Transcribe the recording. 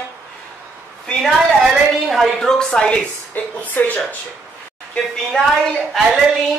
ફિનાઇલ alanine હાઇડ્રોક્સાઇલેઝ એક ઉત્સેચક છે કે ફિનાઇલ એલેનિન.